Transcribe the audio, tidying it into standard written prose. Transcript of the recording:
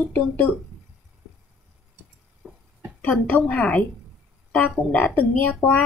Tương tự. Thần Thông Hải, ta cũng đã từng nghe qua.